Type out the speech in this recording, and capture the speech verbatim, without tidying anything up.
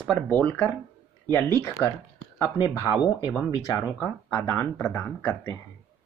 पर बोलकर या लिखकर अपने भावों एवं विचारों का आदान प्रदान करते हैं।